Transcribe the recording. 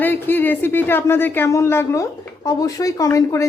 এই ক্ষীর রেসিপিটা আপনাদের কেমন লাগলো অবশ্যই কমেন্ট করে।